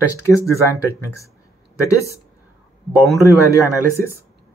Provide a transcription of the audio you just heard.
Test case design techniques, that is boundary value analysis,